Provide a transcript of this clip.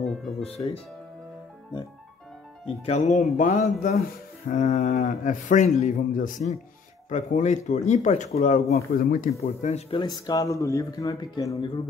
Novo para vocês, né? Em que a lombada é friendly, vamos dizer assim, para com o leitor. Em particular, alguma coisa muito importante pela escala do livro, que não é pequeno, é um livro.